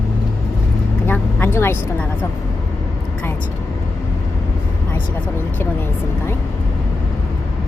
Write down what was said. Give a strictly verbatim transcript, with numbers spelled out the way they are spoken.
그냥 안중 아이씨로 나가서 가야지. 아이씨가 서로 일 킬로미터 내에 있으니까.